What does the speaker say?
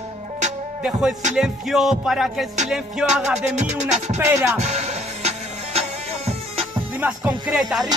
Dejo el silencio para que el silencio haga de mí una espera. Rimas concretas.